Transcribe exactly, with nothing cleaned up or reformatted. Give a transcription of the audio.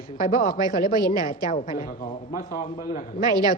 ข่อยบ่ออกไปข่อยเลยบ่เห็นหน้าเจ้าพะนะ เขาก็ออกมาซองเบิ่งแล้วก็ มาอีกแล้ว